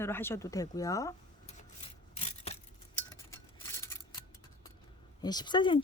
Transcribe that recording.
하셔도 되고요. 14cm.